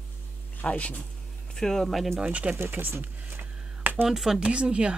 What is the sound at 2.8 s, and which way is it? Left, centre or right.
Speech, right.